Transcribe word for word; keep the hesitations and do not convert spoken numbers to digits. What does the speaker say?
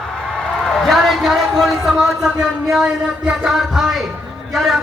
જ્યારે જ્યારે કોળી સમાજ સાથે અન્યાય અને અત્યાચાર થાય ત્યારે.